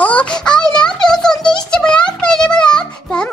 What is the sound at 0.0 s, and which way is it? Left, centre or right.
Music, centre.